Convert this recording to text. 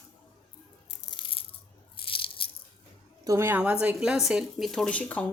तुम्ही आवाज ऐकला असेल, मी थोडीशी खाऊन.